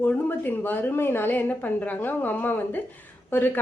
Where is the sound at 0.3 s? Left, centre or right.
Left.